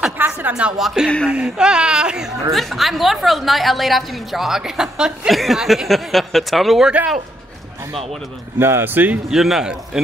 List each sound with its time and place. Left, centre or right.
0.2 s speech: right
0.7 s a woman's voice: centre
2.5 s a woman's voice: centre
8.5 s speech: right
9.3 s speech: centre